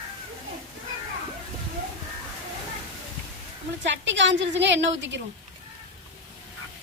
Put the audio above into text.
நம்மளுக்கு சட்டி காஞ்சிருச்சுங்க, எண்ணெய் ஊற்றிக்கிறோம்.